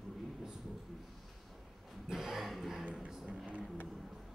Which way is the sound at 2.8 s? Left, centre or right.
Right.